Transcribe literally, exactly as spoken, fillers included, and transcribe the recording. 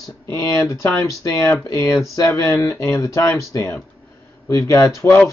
and the timestamp, and seven and the timestamp. We've got twelve.